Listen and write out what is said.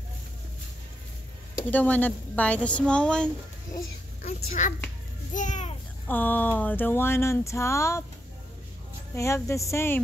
You don't want to buy the small one? On top there. Oh, the one on top? They have the same.